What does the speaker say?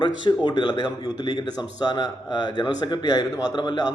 കുറച്ച് വോട്ടുകൾ, അദ്ദേഹം യൂത്ത് ലീഗിന്റെ സംസ്ഥാന ജനറൽ സെക്രട്ടറി ആയിരുന്നു. മാത്രമല്ല